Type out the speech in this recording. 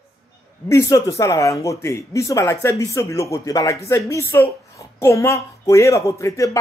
Biso tosalaka yango te. Biso balakisa biso biloko te, balakisa biso comment koyeba kotraiter.